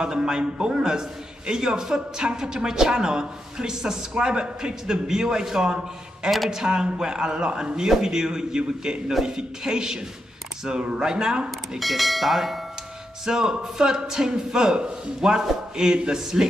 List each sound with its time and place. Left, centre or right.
0.0 s a man's voice: centre
11.8 s speech: centre
13.2 s a woman's voice: centre